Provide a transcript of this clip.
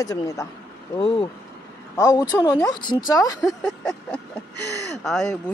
해줍니다. 오, 아, 5,000원이요? 진짜? 아유,